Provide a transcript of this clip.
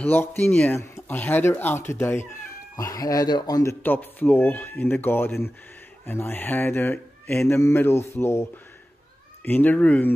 Locked in here. I had her out today. I had her on the top floor in the garden, and I had her in the middle floor in the room.